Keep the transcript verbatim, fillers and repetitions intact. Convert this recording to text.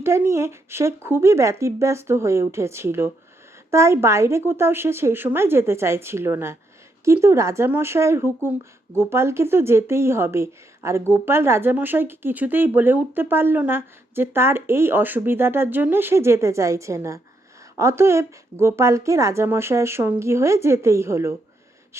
এটা নিয়ে সে খুবই ব্যতিব্যস্ত হয়ে উঠেছিল। তাই বাইরে কোথাও সে সেই সময় যেতে চাইছিল না। কিন্তু রাজামশাইয়ের হুকুম, গোপালকে তো যেতেই হবে। আর গোপাল রাজামশাইকে কিছুতেই বলে উঠতে পারল না যে তার এই অসুবিধাটার জন্যে সে যেতে চাইছে না। অতএব গোপালকে রাজামশাইয়ের সঙ্গী হয়ে যেতেই হলো।